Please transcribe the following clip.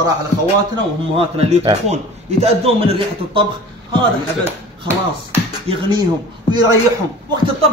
صراحة لاخواتنا وامهاتنا اللي يطبخون يتاذون من ريحه الطبخ، هذا حبل خلاص يغنيهم ويريحهم وقت الطبخ.